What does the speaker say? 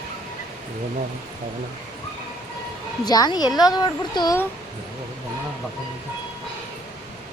ಏನೋ ಆಗಲ್ಲ. ಜಾನಿ ಎಲ್ಲೋದು ಓಡ್ಬಿಡ್ತು.